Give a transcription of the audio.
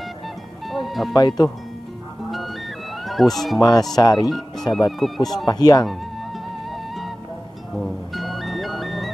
Apa itu? Pusmasari, sahabatku, Puspahiang.